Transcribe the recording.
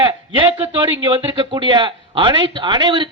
ஏக்கத்தோடு இங்க வந்திருக்கக்கூடிய அனைவருக்கும்.